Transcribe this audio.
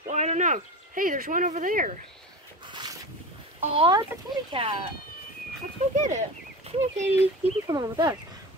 Well, I don't know. Hey, there's one over there. Aw, it's a kitty cat. Let's go get it. Come here, kitty. You can come on with us.